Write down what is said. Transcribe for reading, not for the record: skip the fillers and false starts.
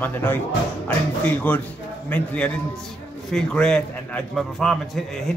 On the night, I didn't feel good mentally. I didn't feel great, and my performance.